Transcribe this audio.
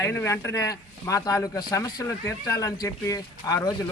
అయిన వెంటనే మా తాలూకా సమస్యలు తీర్చాలని చెప్పి ఆ రోజు.